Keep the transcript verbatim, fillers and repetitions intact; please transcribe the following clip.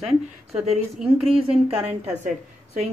So there is increase in current asset. So.